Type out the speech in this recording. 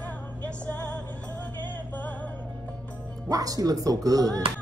Why she look so good?